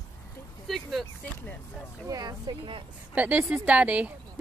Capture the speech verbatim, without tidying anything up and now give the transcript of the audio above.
Cygnets. Cygnets. Yeah, cygnets. But this is Daddy.